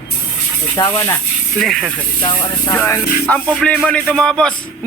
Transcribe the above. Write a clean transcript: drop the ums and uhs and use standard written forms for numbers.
Nagsawa na. Nagsawa na sa Ang problema nito mga boss,